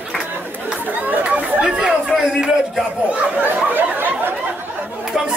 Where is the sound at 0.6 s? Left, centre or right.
Right.